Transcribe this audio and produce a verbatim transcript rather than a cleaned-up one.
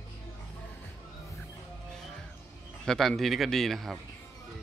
สถานที่นี้ก็ดีนะครับ